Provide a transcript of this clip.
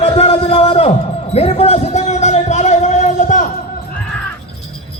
గద్వాల జిల్లా వారు మీరు కూడా సిద్ధంగా ఉండాలి. డ్రాలో 20వ జత.